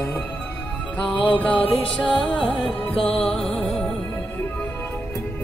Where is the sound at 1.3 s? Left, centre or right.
Centre.